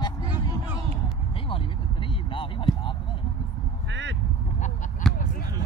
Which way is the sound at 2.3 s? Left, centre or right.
Left.